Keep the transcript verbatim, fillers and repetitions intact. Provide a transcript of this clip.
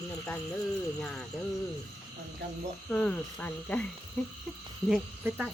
นำกันเด้อย่าเด้อ ปันกันบ่ เออปั่นกัน เนี่ยไปใต้